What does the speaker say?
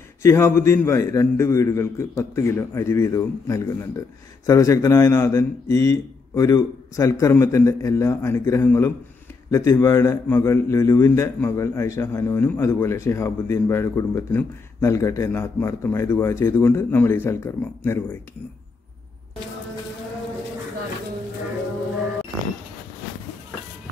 ഷിഹാബുദ്ദീൻ ഭായ് 2 വീടുകൾക്ക് 10 കിലോ അരി വീതവും നൽകുന്നുണ്ട്. സർവശക്തനായ നാഥൻ ഈ ഒരു സൽക്കർമ്മത്തിന്റെ എല്ലാ അനുഗ്രഹങ്ങളും ലത്തീഫ് ഭായിയുടെ മകൾ ലുലുവിന്റെ മകൾ ഐഷ ഹനൂനും അതുപോലെ ഷിഹാബുദ്ദീൻ ഭായിയുടെ കുടുംബത്തിനും നൽകട്ടെ എന്ന് ആത്മാർത്ഥമായി ദുആ ചെയ്തുകൊണ്ട് നമ്മൾ ഈ സൽക്കർമ്മം നിർവഹിക്കുന്നു.